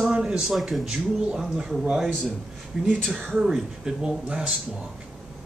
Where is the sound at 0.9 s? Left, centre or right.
Centre.